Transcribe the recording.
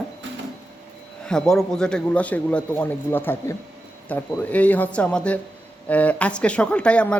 হ্যাঁ, বড় প্রজেক্ট এগুলো, সেগুলো তো অনেকগুলো থাকে। তারপর এই হচ্ছে আমাদের আজকে সকালটাই আমার।